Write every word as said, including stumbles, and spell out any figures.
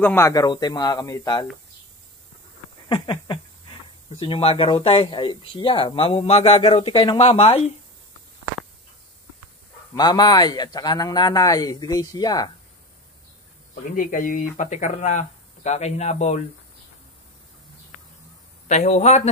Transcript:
Ang magarote mga kamital. Gusto nyo magarote? Ay siya, magagarote kayo ng mamay. Mamay at saka ng nanay, hindi kayo siya. Pag hindi kayo patikar na, pagkakahinabol. Tayo na.